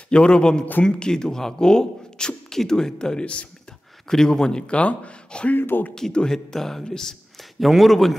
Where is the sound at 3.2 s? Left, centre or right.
Left.